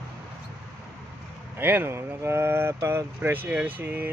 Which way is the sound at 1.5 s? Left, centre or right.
Right.